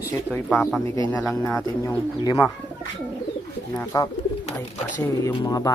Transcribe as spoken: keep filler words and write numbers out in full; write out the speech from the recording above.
Ito, ipapamigay na lang natin yung lima na cock. Ay, kasi yung mga